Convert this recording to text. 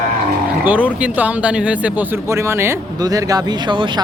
গরুর কিন্তু আমদানি হয়েছে প্রচুর পরিমাণে, দুধের গাভী সহ।